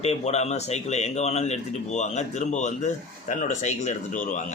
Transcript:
போடாமல் சைக்கிளை எங்கே வேணாலும் நிறுத்திட்டு போவாங்க. திரும்ப வந்து தன்னோட சைக்கிளை எடுத்துகிட்டு வருவாங்க.